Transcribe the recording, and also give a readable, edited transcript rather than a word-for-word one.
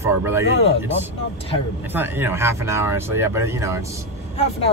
Far, but like, No, not terrible. It's not, you know, half an hour. So yeah, but you know, it's half an hour.